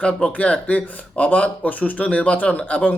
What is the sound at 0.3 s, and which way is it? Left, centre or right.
Speech, left.